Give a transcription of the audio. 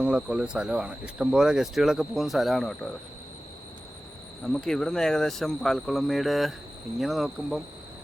ഉള്ളൊരു സ്ഥലമാണ്. ഇഷ്ടംപോലെ ഗസ്റ്റുകളൊക്കെ പോകുന്ന സ്ഥലമാണ് കേട്ടോ അത്. നമുക്ക് ഇവിടുന്ന് ഏകദേശം പാൽക്കുളമേട് ഇങ്ങനെ നോക്കുമ്പം